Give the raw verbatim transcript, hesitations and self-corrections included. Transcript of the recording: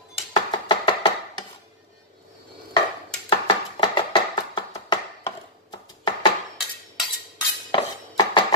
(no speech)